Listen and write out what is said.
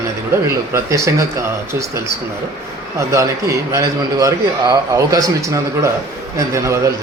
అనేది కూడా వీళ్ళు ప్రత్యక్షంగా చూసి తెలుసుకున్నారు. దానికి మేనేజ్మెంట్ వారికి అవకాశం ఇచ్చినందుకు కూడా నేను ధన్యవాదాలు.